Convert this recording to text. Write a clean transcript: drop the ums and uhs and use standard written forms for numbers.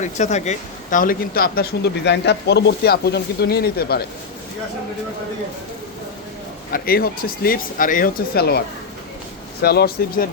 ইচ্ছা থাকে, তাহলে কিন্তু আপনার সুন্দর ডিজাইনটা পরবর্তী আপজন কিন্তু নিয়ে নিতে পারে। আর এই হচ্ছে স্লিভস, আর এই হচ্ছে সালোয়ার। সালোয়ার স্লিভসের।